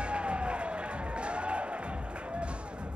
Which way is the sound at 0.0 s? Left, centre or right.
Right.